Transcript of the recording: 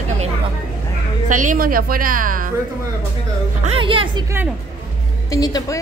Camila, vamos. Salimos de afuera. ¿Puedes tomar la papita? Ah, ya, sí, claro. Toñito, ¿puedes?